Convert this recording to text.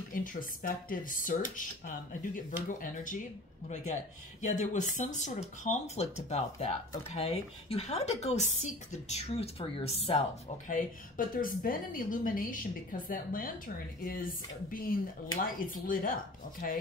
Introspective search. I do get Virgo energy. What do I get? Yeah, there was some sort of conflict about that, okay? You had to go seek the truth for yourself, okay? But there's been an illumination because that lantern is being light, it's lit up, okay?